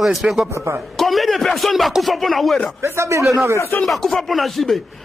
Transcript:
Respect quoi, papa. Combien de personnes bakufa mpo na Wera? Pesa Bible no respect. Personnes bakufa mpo na JB.